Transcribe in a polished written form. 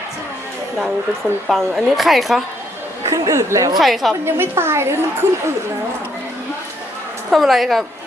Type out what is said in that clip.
ดังเป็นคนปัง อันนี้ใครคะ ขึ้นอืดแล้ว ใครครับ มันยังไม่ตายเลยมันขึ้นอืดแล้ว ทำอะไรครับ